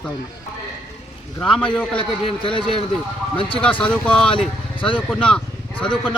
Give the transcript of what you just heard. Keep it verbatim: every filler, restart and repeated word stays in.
ఉన్నా. గ్రామ యువకులకి నేను తెలియజేయనిది, మంచిగా చదువుకోవాలి. చదువుకున్న చదువుకున్న.